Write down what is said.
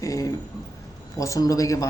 প্রচণ্ড বেগে।